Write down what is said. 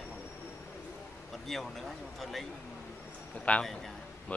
Còn nhiều nữa nhưng mà thôi lấy 8 10 cái.